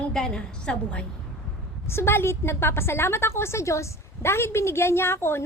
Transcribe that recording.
Gana sa buhay. Subalit, nagpapasalamat ako sa Diyos dahil binigyan niya ako.